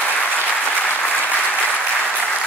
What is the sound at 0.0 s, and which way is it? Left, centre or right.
Applause, left.